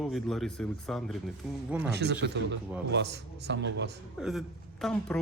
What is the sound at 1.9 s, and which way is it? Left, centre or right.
A man's voice, right.